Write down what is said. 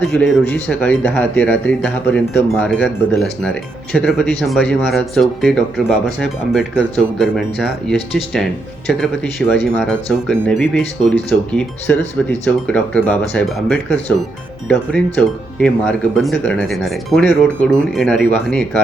जुलै रोजी सकाळी 10 ते रात्री 10पर्यंत मार्गात बदल असणार आहे. छत्रपती संभाजी महाराज चौक ते डॉक्टर बाबासाहेब आंबेडकर चौक दरम्यानचा ST stand, Chhatrapati Shivaji Maharaj चौक, नवी बेस पोलीस चौकी, सरस्वती चौक, डॉक्टर बाबासाहेब आंबेडकर चौक, डफरीन चौक हे मार्ग बंद करण्यात येणार आहे. पुणे रोडकडून येणारी वाहने.